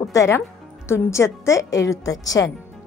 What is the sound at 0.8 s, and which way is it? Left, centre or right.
A woman's voice, left.